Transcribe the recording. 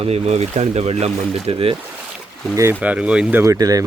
மேவித்தான் இந்த வெள்ளம் வந்துட்டுது. இங்கேயும் பாருங்க, இந்த வீட்டிலையும்.